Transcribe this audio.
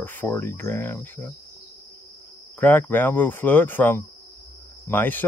Or 40 grams. Cracked bamboo flute from Mysa